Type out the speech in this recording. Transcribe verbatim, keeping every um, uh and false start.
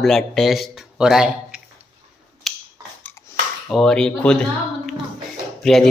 Blood test हो रहा है और ये खुद प्रिया।